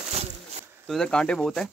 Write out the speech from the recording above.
तो इधर कांटे बहुत है।